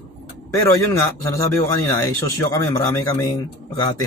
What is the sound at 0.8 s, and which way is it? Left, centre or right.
Speech, centre.